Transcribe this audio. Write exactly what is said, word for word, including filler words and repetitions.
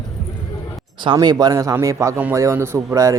சாமியை பாருங்கள். சாமியை பார்க்கும் போதே வந்து சூப்பராக.